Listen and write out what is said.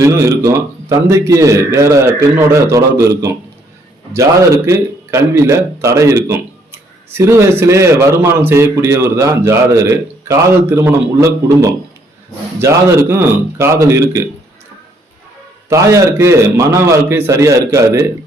இருக்கும். தந்தைக்கு வேற பெண்ணோட தொடர்பு இருக்கும். ஜாதகருக்கு கல்வியில தடை இருக்கும். சிறு வயசுலேயே வருமானம் செய்யக்கூடியவர் தான் ஜாதகர். காதல் திருமணம் உள்ள குடும்பம். ஜாதகருக்கும் காதல் இருக்கு. தாயாருக்கு மன வாழ்க்கை சரியா இருக்காது.